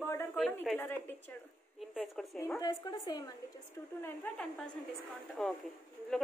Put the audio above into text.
Border కూడా మీకు ఇలా రెడ్ ఇచ్చాడు. దీని ప్రైస్ కూడా సేమ్? దీని ప్రైస్ కూడా సేమ్ అండి, just 2295, 10% discount. Okay, ఇందులో.